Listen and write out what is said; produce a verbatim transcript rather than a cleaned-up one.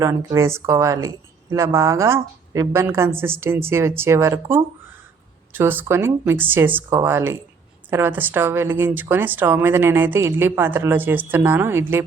లోనికి వేసుకోవాలి. ఇలా బాగా రిబ్బన్ కన్సిస్టెన్సీ వచ్చే వరకు చూసుకొని మిక్స్ చేసుకోవాలి. తర్వాత స్టవ్ వెలిగించుకొని స్టవ్ మీద నేనైతే ఇడ్లీ పాత్రలో చేస్తున్నాను. ఇడ్లీ.